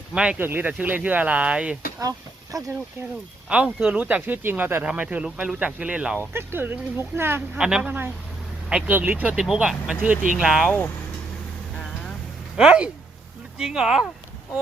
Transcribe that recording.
ไม่เกิกฤทธิ์แต่ชื่อเล่นชื่ออะไร เอาข้าจะรู้แกรู้ เอ้าเธอรู้จักชื่อจริงเราแต่ทำไมเธอรู้ไม่รู้จักชื่อเล่นเรา ก็เกิดเป็นมุกนา อันนั้น ทำไม ไอ้เกิกฤทธิ์โชติมุกอ่ะมันชื่อจริงเรา อ้าว เฮ้ย จริงเหรอ